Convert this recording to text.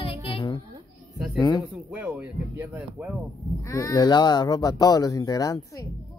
O sea, si hacemos un juego y el que pierda el juego. Le lava la ropa a todos los integrantes. Sí.